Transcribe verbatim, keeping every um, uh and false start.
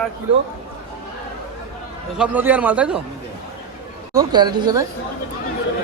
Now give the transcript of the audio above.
Kilo. সব নদীয়ার মাল, তাই তো? ক্যারেট হিসেবে।